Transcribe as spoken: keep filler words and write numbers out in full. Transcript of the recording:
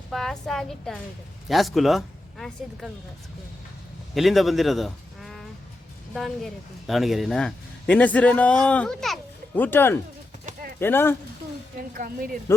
Pass ಆಗಿ third. ಯಾವ school? Siddaganga school. ಎಲ್ಲಿಂದ ಬಂದಿರೋದು? ದಾವಣಗೆರೆ. ದಾವಣಗೆರೆನಾ? ನಿನ್ನ ಹೆಸರೇನು? ಊಟನ್. ಏನು? ಕಾಮಿಡಿ.